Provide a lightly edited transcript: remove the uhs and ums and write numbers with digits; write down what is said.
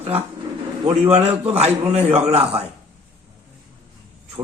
পরিবারেও তো ভাই বোনের ঝগড়া হয়।